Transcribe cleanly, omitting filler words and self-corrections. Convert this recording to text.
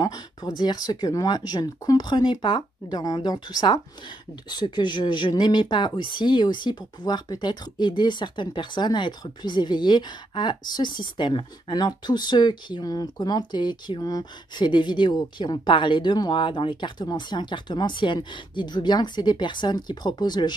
Pour dire ce que moi je ne comprenais pas dans tout ça, ce que je n'aimais pas aussi, et aussi pour pouvoir peut-être aider certaines personnes à être plus éveillées à ce système. Maintenant, tous ceux qui ont commenté, qui ont fait des vidéos, qui ont parlé de moi dans les cartomanciens, cartomanciennes, dites-vous bien que c'est des personnes qui proposent le